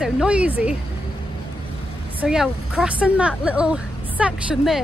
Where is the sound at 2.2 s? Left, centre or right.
Centre.